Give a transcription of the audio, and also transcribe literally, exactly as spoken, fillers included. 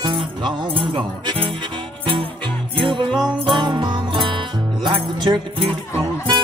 Long gone. You belong gone, mama, like the turkey to the corn.